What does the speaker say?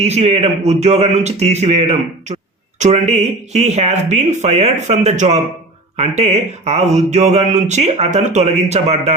తీసివేయడం, ఉద్యోగం నుంచి తీసివేయడం. చూడండి, he has been fired from the job అంటే ఆ ఉద్యోగం నుంచి అతను తొలగించబడ్డాడు.